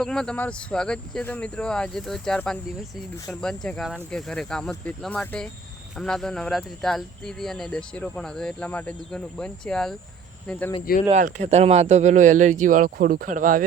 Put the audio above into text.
બ્લોગમાં તમારું સ્વાગત છે. તો મિત્રો, આજે તો 4-5 દિવસથી દુકાન બંધ છે, કારણ કે ઘરે કામ હતું એટલા માટે. હમણાં તો નવરાત્રિ ચાલતી હતી અને દશેરો પણ હતો, એટલા માટે દુકાનો બંધ છે હાલ. ને તમે જોઈ લો, હાલ ખેતરમાં તો પેલો એલર્જીવાળો ખોડ ઉખાડવા આવ્યો.